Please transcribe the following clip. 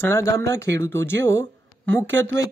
ગામના ખેડૂતો જેઓ મુખ્યત્વે